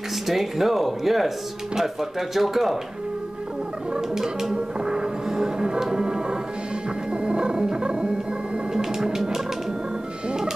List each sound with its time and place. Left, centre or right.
0.3 s speech: centre
3.9 s speech: centre
4.6 s music: centre
7.1 s dog: right
8.7 s music: centre